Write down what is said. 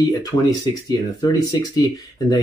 a 2060, and a 3060, and I